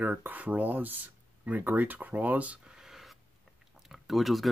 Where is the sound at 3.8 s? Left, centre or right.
Centre.